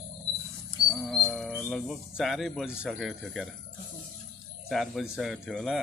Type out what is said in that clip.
लगभग 4 बजिसकेको थियो क्यारे, 4 बजिसकेको थियो होला।